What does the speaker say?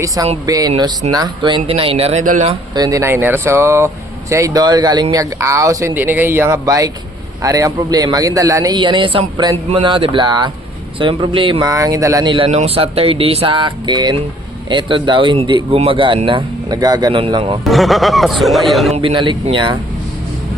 Isang Venus na 29er, idol, no? 29er. So, si Idol galing Miagao, so hindi ni kay iya nga bike. Ari ang problema, gindala na iya na isang friend mo na, di ba? So yung problema, ang gindala nila nung Saturday sa akin, eto daw hindi gumagana. Nagaganon lang, oh. So ngayon, nung binalik niya,